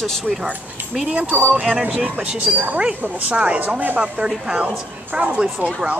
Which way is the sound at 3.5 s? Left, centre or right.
Right.